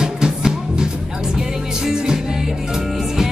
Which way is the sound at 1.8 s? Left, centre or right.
Centre.